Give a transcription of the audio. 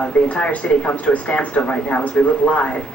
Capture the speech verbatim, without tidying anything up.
The entire city comes to a standstill right now as we look live.